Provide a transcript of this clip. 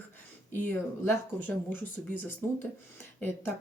І легко вже можу собі заснути. Так.